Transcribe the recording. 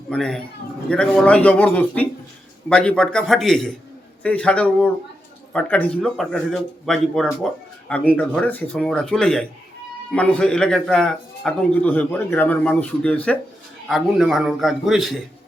মানে যেটাকে বলা হয় জবরদস্তি বাজি পাটকা ফাটিয়েছে। সেই ছাদের উপর পাটকাঠি ছিল, পাটকাঠিতে বাজি পড়ার পর আগুনটা ধরে, সে সময় ওরা চলে যায়। মানুষের এলাকা একটা আতঙ্কিত হয়ে পড়ে। গ্রামের মানুষ ছুটে এসে আগুন নেভানোর কাজ করেছে।